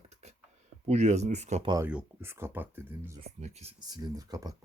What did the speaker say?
Bu cihazın üst kapağı yok. Üst kapak dediğimiz üstündeki silindir kapak.